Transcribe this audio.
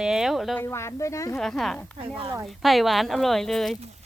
แล้ว ไข่หวานด้วยนะ ค่ะ อันนี้อร่อย ไผ่หวานอร่อยเลย